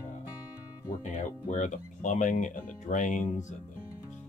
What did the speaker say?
working out where the plumbing and the drains and the